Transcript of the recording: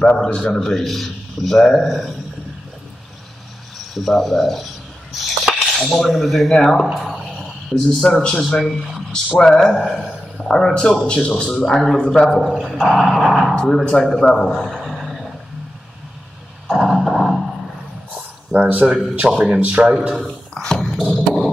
Bevel is going to be from there to about there. And what I'm going to do now is, instead of chiseling square, I'm going to tilt the chisel to the angle of the bevel to imitate the bevel. Now instead of chopping in straight,